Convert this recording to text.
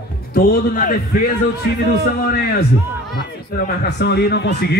Todo na defesa o time do São Lourenço. Mas a marcação ali não conseguiu.